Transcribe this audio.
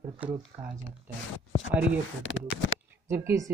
प्रतिरूप कहा जाता है, अरीय प्रतिरूप। जबकि इस